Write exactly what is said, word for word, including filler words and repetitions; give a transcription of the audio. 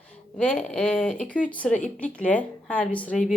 Ve iki üç sıra iplikle her bir sırayı bir